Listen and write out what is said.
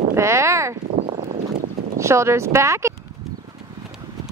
There. Shoulders back.